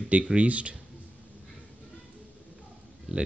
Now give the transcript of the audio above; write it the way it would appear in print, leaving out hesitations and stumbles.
Decreased. Let